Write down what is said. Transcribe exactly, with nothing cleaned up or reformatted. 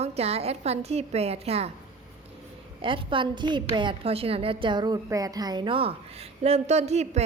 องจ๋าแอดฟันที่ แปด ค่ะ แอดฟันที่ แปด เพราะฉะนั้นแอดจะรูด แปดให้เนาะเริ่มต้นที่